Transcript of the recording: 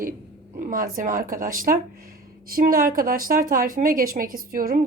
Malzeme arkadaşlar. Şimdi arkadaşlar tarifime geçmek istiyorum.